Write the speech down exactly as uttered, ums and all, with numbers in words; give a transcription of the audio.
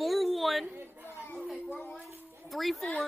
Four one. Three four.